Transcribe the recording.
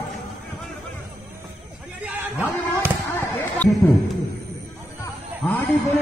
അടിപൊളി.